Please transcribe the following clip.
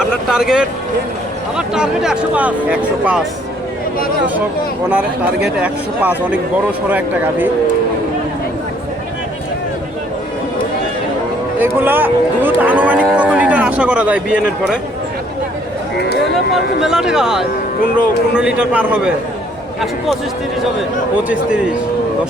আপনার টার্গেট? আমার টার্গেট 105। 105। দর্শক, ওনার টার্গেট 105। অনেক বড় সড়ো একটা গাভী। এগুলা দুধ আনুমানিক কত লিটার আশা করা যায় বিএনের পরে? এলে পরে তো মেলা টাকা হয়। 15 লিটার পার হবে। 125-30 হবে। 25-30।